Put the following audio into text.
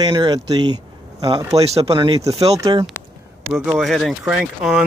Container at the placed up underneath the filter. We'll go ahead and crank on.